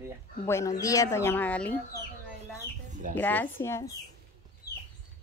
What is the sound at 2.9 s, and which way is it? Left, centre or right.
Bird, right.